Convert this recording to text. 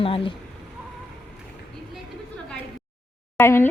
आली. काय म्हणले?